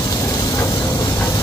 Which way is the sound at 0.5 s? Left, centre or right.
Left.